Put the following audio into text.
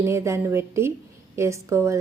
తినేదాన్ని బట్టి వేసుకోవాలి.